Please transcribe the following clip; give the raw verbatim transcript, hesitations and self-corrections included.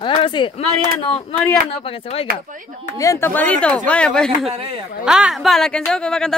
Ahora sí, Mariano, Mariano, para que se oiga. Bien tapadito, vaya pues. Ah, va, la canción que va a cantar.